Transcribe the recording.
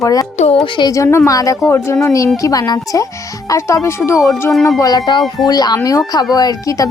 তো সেই জন্য মা দেখো ওর জন্য নিমকি বানাচ্ছে। আর তবে শুধু ওর জন্য বলাটাও ভুল, আমিও খাবো আর কি। তবে।